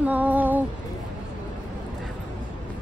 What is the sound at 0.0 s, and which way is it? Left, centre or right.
Female singing, centre.